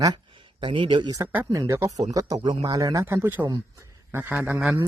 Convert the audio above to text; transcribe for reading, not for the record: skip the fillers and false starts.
นะแต่นี้เดี๋ยวอีกสักแป๊บหนึ่งเดี๋ยวก็ฝนก็ตกลงมาแล้วนะท่านผู้ชม นะคะ ดังนั้น